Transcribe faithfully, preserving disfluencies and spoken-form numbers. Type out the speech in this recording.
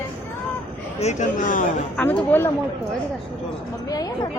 এইটা না। আমি তো বললাম ওই তো, এদিকে আসো।